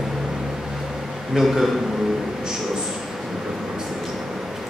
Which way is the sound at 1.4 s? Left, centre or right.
Centre.